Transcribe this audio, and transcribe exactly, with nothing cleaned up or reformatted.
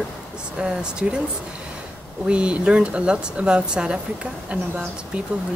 Uh, students. We learned a lot about South Africa and about people who